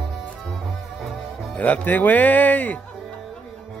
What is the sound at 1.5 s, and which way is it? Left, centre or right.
Speech, centre.